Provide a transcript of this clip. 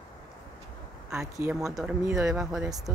Aquí hemos dormido debajo de estos.